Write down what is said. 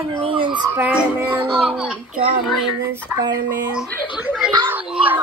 Me and Spider-Man, draw me and Spider-Man.